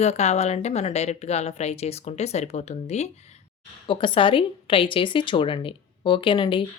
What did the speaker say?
కావాలంటే మనం డైరెక్ట్గా అలా ఫ్రై చేసుకుంటే సరిపోతుంది. ఒకసారి ట్రై చేసి చూడండి. ఓకేనండి.